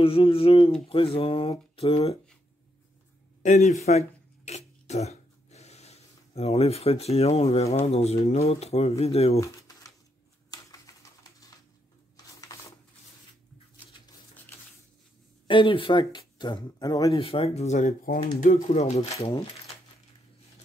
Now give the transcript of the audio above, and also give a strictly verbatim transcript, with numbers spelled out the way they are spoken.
Joue le jeu vous présente Elifact. Alors les frétillants, on le verra dans une autre vidéo. Elifact. Alors Elifact, vous allez prendre deux couleurs de pion.